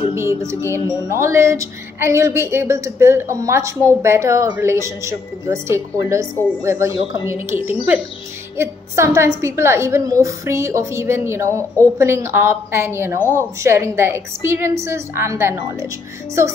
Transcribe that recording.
You'll be able to gain more knowledge and you'll be able to build a much more better relationship with your stakeholders or whoever you're communicating with. Sometimes people are even more free of even, opening up and, sharing their experiences and their knowledge. So